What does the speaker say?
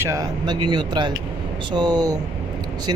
Siya nag-neutral. So,